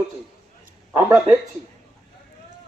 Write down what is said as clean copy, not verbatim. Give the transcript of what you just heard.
আমরা দেখছি।